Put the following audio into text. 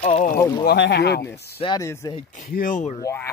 Oh, wow. Goodness. That is a killer. Wow.